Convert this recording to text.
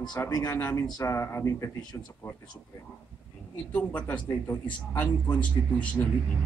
Sabi nga namin sa aming petition sa Korte Suprema, itong batas na ito is unconstitutionally.